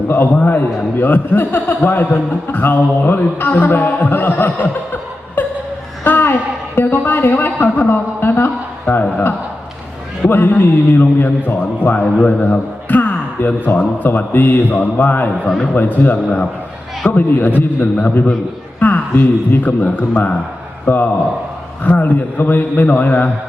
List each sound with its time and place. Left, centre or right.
0.3 s a man's voice: left
6.1 s a sound: left
6.7 s a man's voice: left
10.2 s a man's voice: left